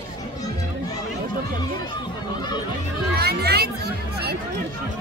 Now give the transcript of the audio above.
Nein, 1 unentschieden.